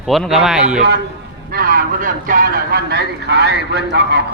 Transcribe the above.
ฝนก็มาอีก ในห้างก็เริ่มจ้าแล้วท่านใดที่ขายให้เพิ่นเอาเขา